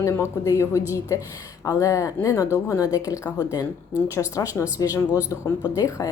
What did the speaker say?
Нема куди його діти, але ненадовго, на декілька годин. Нічого страшного, свіжим воздухом подихає.